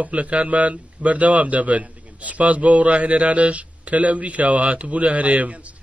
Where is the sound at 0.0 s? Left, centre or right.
Right.